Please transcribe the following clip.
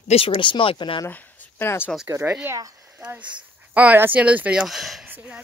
This we're gonna smell like banana. Banana smells good, right? Yeah, it does. Alright, that's the end of this video. See you guys.